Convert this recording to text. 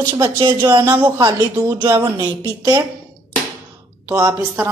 कुछ बच्चे जो है ना वो खाली दूध जो है वो नहीं पीते, तो आप इस तरह।